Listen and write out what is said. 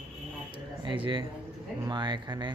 এই যে মা এখানে।